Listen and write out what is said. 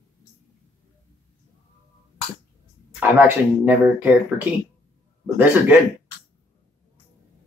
I've actually never cared for tea, but this is good.